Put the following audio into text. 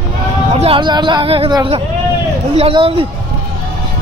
हट जा हट जा हट जा, आगे हट जा, जल्दी हट जा जल्दी।